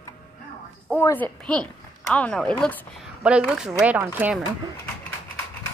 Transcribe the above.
Or is it pink? I don't know. But it looks red on camera.